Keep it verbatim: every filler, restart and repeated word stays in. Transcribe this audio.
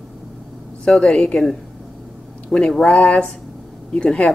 so that it can, when it rises, you can have